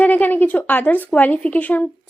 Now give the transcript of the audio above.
এখানে কিছু others qualification.